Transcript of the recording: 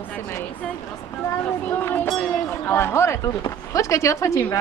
Musíme ísť. Ale hore tu. Počkajte, odfotím vás.